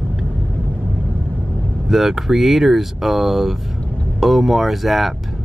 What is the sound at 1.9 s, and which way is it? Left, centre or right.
Speech, centre.